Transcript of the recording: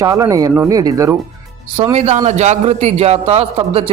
ಚಾಲನೆಯನ್ನು ನೀಡಿದರು. ಸಂವಿಧಾನ ಜಾಗೃತಿ ಜಾಥಾ ಸ್ತಬ್ಧ.